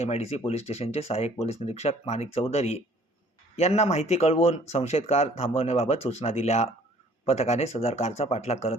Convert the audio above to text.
MIDC police स्टेशनचे सहाय्यक police निरीक्षक माणिक चौधरी यांना माहिती कळवून संशयित कार थांबवण्याबाबत सूचना दिल्या. पथकाने सदर कारचा पाठलाग करत.